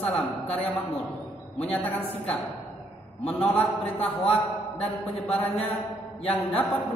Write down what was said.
Salam Karya Makmur menyatakan sikap menolak berita hoak dan penyebarannya yang dapat.